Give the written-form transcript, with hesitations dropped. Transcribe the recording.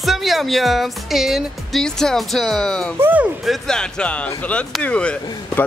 Some yum yums in these Tum Tums. Woo! It's that time, so let's do it. But